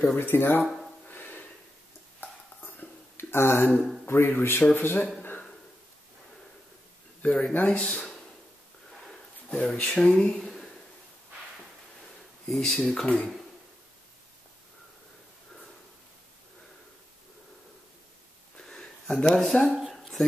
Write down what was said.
Everything out and re-resurface it. Very nice, very shiny, easy to clean. And that is that.